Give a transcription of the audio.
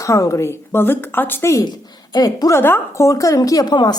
Hungry. Balık aç değil. Evet, burada korkarım ki yapamazsın.